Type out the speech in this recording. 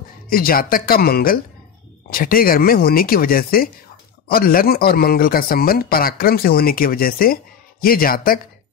इस जातक का मंगल छठे घर में होने की वजह से और लग्न और मंगल का संबंध पराक्रम से होने की वजह से ये जातक।